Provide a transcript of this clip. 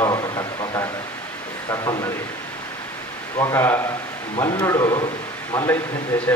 ఒక కథ ఉన్నది. ఒక మల్లుడు మల్ల యుద్ధం చేసే.